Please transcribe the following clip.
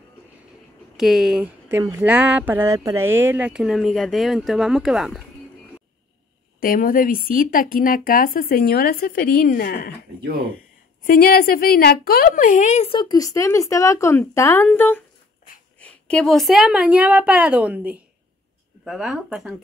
Que temos lá para dar para ela, que uma amiga deu, então vamos que vamos. Temos de visita aqui na casa señora Seferina. Yo. Señora Seferina, ¿cómo es eso que usted me estaba contando? Que você amanhã va para dónde? Para abajo, para San.